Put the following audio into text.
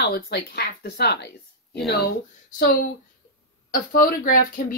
It's like half the size, you know? So a photograph can be